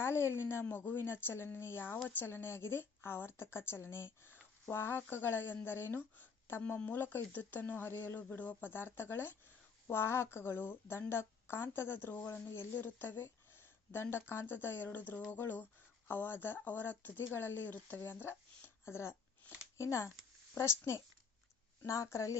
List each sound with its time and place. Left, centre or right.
0.0 s a woman's voice: left